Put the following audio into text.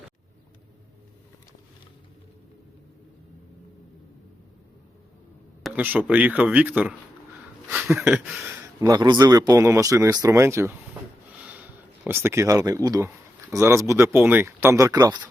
Так, ну що, приїхав Віктор. Нагрузили повну машину інструментів. Ось такий гарний Уду. Зараз буде повний Thundercraft.